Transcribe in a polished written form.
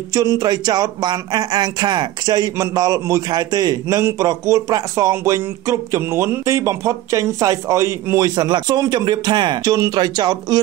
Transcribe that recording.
ជនត្រូវចោទបានអះអាងថាខ្ចីមិនដល់មួយខែទេ និងប្រគល់ប្រាក់សងវិញគ្រប់ចំនួន ទីបំផុតចេញសែស្អុយមួយសន្លឹក។ សូមជម្រាបថាជនត្រូវចោទអឿន។